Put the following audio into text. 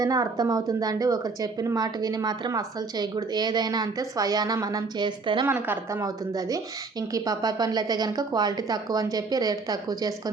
అర్థమవుతుందండి. ఒకరు చెప్పిన మాట విని మాత్రం అస్సలు చేయకూడదు. ఏదైనా అంతే, స్వయాన మనం చేస్తేనే మనకు అర్థమవుతుంది అది. ఇంక ఈ పప్పాయి పండ్లు అయితే కనుక క్వాలిటీ తక్కువ అని చెప్పి రేట్ తక్కువ చేసుకొని.